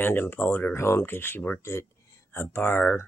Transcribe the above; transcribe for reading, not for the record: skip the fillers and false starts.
And followed her home because she worked at a bar.